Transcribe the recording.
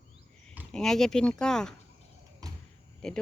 ยังไงยายพินก็